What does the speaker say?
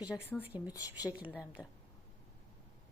Şaşıracaksınız ki müthiş bir şekilde hem de.